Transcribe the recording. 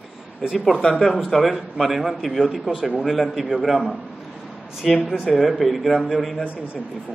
Es importante ajustar el manejo antibiótico según el antibiograma. Siempre se debe pedir gram de orina sin centrifugar.